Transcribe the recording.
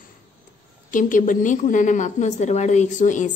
કેમ કે બંને ખૂણાના માપનો સરવાળો 180.